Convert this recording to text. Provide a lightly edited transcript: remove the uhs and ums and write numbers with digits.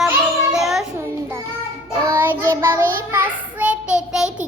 বললেও সুন্দর। ও যেভাবেই পাচ্ছে সেটাই ঠিক।